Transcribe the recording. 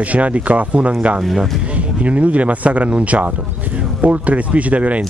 Vicina di Kafunangana in un inutile massacro annunciato. Oltre l'esplicita violenza.